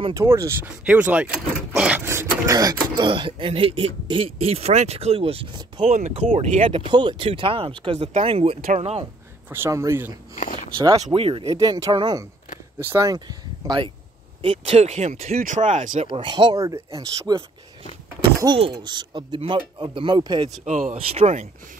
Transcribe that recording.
Towards us, he was like, and he frantically was pulling the cord. He had to pull it 2 times because the thing wouldn't turn on for some reason. So that's weird. It didn't turn on. This thing, like, it took him 2 tries that were hard and swift pulls of the moped's string.